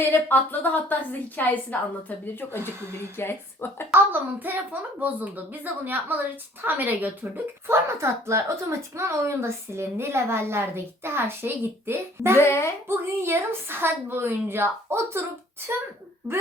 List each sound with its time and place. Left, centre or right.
0.0 s a woman's voice: left
3.9 s a woman's voice: right
7.9 s a woman's voice: right
12.4 s a woman's voice: left
13.2 s a woman's voice: right